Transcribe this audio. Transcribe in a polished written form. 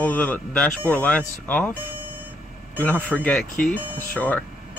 All the dashboard lights off. Do not forget key. Sure.